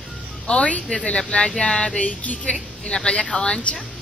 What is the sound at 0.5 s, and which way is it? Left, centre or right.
Speech, left.